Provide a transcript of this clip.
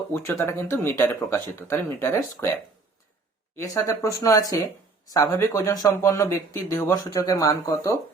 উচ্চতাটা কিন্তু মিটারে প্রকাশিত, তাহলে মিটারের স্কোয়ার। এর সাথে প্রশ্ন আছে, স্বাভাবিক ওজন সম্পন্ন ব্যক্তির দেহভর সূচকের মান কত?